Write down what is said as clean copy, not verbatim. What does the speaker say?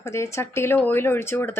അപ്പോൾ അതേ ചട്ടിയിൽ ഓയിൽ ഒഴിച്ച് കൊടുത്തിട്ടുണ്ട്.